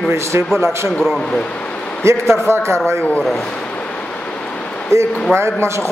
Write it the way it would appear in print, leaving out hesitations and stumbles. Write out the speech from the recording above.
Vegetable auction ground पे एक तरफा कार्रवाई हो रहा है। एक वाहिद।